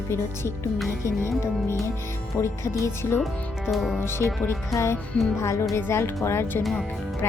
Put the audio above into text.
বেরোচ্ছি একটু মেয়েকে নিয়ে। তো মেয়ের পরীক্ষা দিয়েছিল, তো সেই পরীক্ষায় ভালো রেজাল্ট করার জন্য।